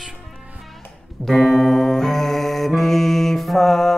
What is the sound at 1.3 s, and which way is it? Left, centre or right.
Music, centre.